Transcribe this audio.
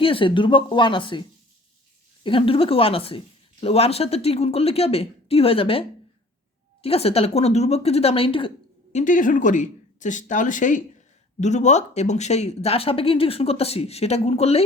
কি আছে? ধ্রুবক ওয়ান আছে, এখানে ধ্রুবক ওয়ান আছে। তাহলে ওয়ানের সাথে টি গুণ করলে কী হবে? টি হয়ে যাবে, ঠিক আছে? তাহলে কোনো ধ্রুবককে যদি আমরা ইন্টিগ্রেশন করি, তাহলে সেই ধ্রুবক এবং সেই যার সাপেক্ষে ইন্টিগ্রেশন করতেছি সেটা গুণ করলেই।